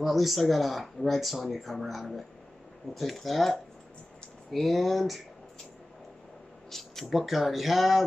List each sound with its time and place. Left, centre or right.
0.0 s speech: centre
6.7 s speech: centre